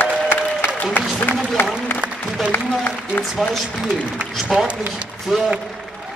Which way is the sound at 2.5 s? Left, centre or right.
Left.